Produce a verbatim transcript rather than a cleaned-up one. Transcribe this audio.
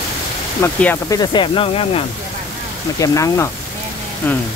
มาเกียบกับเป็นตะแสบเนาะงามงาม มาเก็บหนังเนาะ อืม.